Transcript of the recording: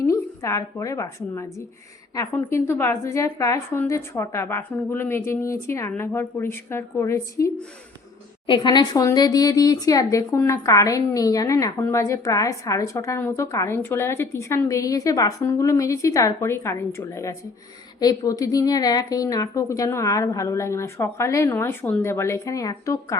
নিই, তারপরে বাসন মাজি। এখন কিন্তু বাজতে যায় প্রায় সন্ধ্যে 6টা। বাসনগুলো মেজে নিয়েছি, রান্নাঘর পরিষ্কার করেছি, এখানে সন্ধে দিয়ে দিয়েছি। আর দেখুন না কারেন্ট নেই জানেন, এখন বাজে প্রায় 6:30টার মতো, কারেন্ট চলে গেছে। তিশান বেরিয়েছে, বাসনগুলো মেজেছি, তারপরেই কারেন্ট চলে গেছে। এই প্রতিদিনের এক এই নাটক যেন আর ভালো লাগে না। সকালে নয় সন্ধেবেলা, এখানে এত।